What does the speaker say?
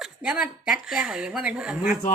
อย่ามาจัดแจงเอาเองว่าเป็นผู้กำกับ มือซ